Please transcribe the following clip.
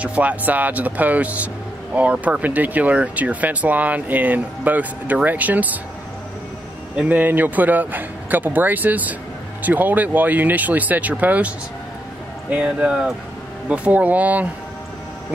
Your flat sides of the posts are perpendicular to your fence line in both directions. And then you'll put up a couple braces to hold it while you initially set your posts. And before long,